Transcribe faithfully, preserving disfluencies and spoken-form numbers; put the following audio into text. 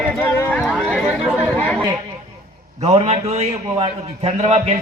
Government Chandrababu.